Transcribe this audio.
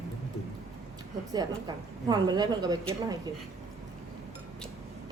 แซ่บๆนำกันฮ้อนมันเลยเพิ่นก็ไปเก็บมาให้กิน